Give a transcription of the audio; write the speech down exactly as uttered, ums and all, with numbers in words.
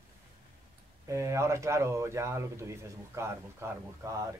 Eh, ahora, claro, ya lo que tú dices, buscar, buscar, buscar.